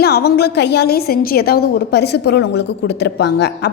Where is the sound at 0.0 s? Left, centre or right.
Left.